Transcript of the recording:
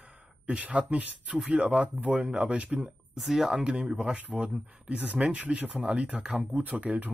Ich hatte nicht zu viel erwarten wollen, aber ich bin sehr angenehm überrascht worden. Dieses Menschliche von Alita kam gut zur Geltung.